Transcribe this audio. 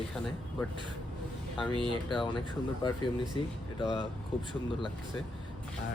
এখানে, বাট আমি একটা অনেক সুন্দর পারফিউম নিছি, এটা খুব সুন্দর লাগছে। আর